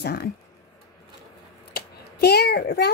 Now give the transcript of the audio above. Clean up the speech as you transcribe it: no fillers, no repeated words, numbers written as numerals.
On. They're